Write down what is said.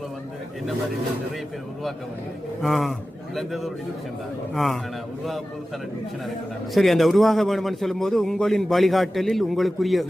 வந்து என்ன மாதிரி நான் நிறைய பேர் உருவாக்க வேண்டியிருக்கு. இழந்தது ஒரு டிவிஷன் தான். ஆனால் உருவாக போது பல டிவிஷனாக இருக்கு. சரி, அந்த உருவாக வேணும்னு சொல்லும்போது உங்களின் வழிகாட்டலில் உங்களுக்குரிய